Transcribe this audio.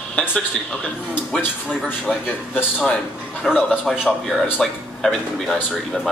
And 16, okay. Which flavor should I get this time? I don't know, that's why I shop here. I just like everything to be nicer, even my